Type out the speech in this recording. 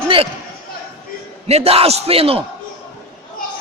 Не дав спину.